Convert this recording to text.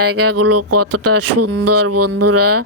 জায়গাগুলো কতটা সুন্দর বন্ধুরা।